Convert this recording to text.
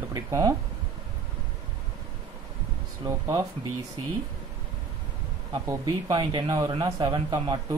கண்டுபிடிப்போம். Slope of PC. அப்போ B point என்ன வரும்னா 7, 2.